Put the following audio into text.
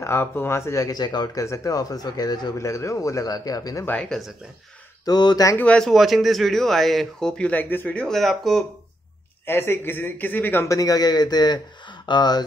आप वहाँ से जाके चेकआउट कर सकते हैं। ऑफर्स वगैरह जो भी लग रहे हो वो लगा के आप इन्हें बाय कर सकते हैं। तो thank you guys for watching this video, I hope you like this video. अगर आपको ऐसे किसी भी कंपनी का क्या कहते हैं।